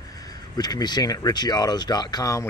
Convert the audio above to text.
which can be seen at ritchieautos.com.